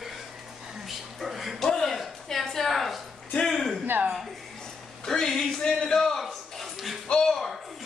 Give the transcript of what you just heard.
1, 2, No. 3. He's seeing the dogs. 4.